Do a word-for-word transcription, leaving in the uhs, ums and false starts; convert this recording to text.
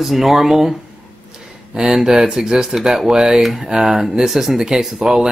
Normal, and uh, it's existed that way. Uh, this isn't the case with all